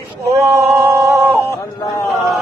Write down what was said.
Oh.